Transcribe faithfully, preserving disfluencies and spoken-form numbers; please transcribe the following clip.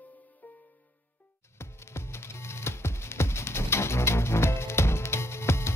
(no speech)